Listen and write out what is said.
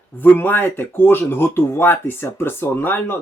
Ви маєте кожен готуватися персонально.